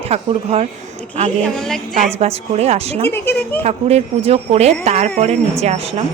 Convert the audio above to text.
ঠাকুর ঘর আগে কাজ বাজ করে আসলাম, ঠাকুরের পুজো করে তারপরে নিচে আসলাম।